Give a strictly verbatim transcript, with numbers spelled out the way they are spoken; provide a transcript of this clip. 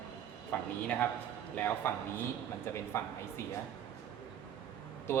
ฝั่งนี้นะครับ แล้วฝั่งนี้มันจะเป็นฝั่งไอเสีย ตัว